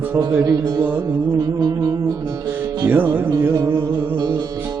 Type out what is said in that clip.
Haberin var mı? Yar yar.